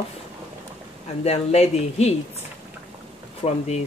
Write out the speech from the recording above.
And then let the heat from the